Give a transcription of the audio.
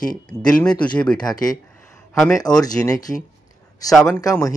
दिल में तुझे बिठा के, हमें और जीने की, सावन का महीना.